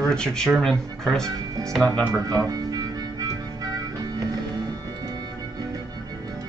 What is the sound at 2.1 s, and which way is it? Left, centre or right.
Speech, right.